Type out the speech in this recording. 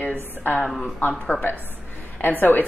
Is on purpose. And so it's